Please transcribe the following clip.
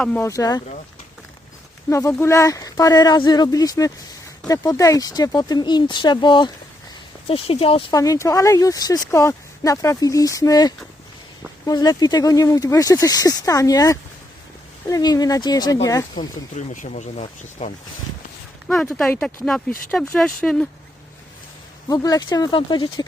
Może. No w ogóle parę razy robiliśmy te podejście po tym intrze, bo coś się działo z pamięcią, ale już wszystko naprawiliśmy. Może lepiej tego nie mówić, bo jeszcze coś się stanie. Ale miejmy nadzieję, że nie. Bardziej skoncentrujmy się może na przystanku. Mamy tutaj taki napis Szczebrzeszyn. W ogóle chcemy Wam powiedzieć.